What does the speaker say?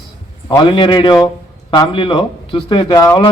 All India radio ఫ్యామిలీలో చూస్తే they all.